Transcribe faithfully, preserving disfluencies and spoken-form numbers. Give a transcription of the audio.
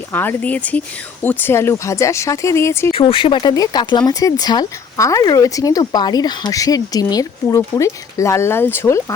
আর দিয়েছি উচ্ছে আলু ভাজা, সাথে দিয়েছি সর্ষে বাটা দিয়ে কাতলা মাছের ঝাল, আর রয়েছে কিন্তু বাড়ির হাঁসের ডিমের পুরোপুরি লাল লাল ঝোল।